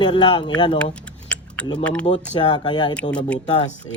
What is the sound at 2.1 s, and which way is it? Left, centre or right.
Speech, centre.